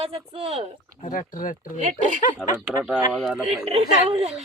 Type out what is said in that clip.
रट रट रट. रटरट आवाज आला पाहिजे.